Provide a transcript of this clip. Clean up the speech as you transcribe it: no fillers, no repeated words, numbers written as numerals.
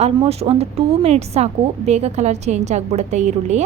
Almost ಒಂದು 2 minutes ಸಾಕು, ಬೇಗ ಕಲರ್ ಚೇಂಜ್ ಆಗಿಬಿಡುತ್ತೆ ಈರುಳ್ಳಿ.